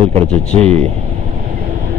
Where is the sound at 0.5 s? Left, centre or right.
Right.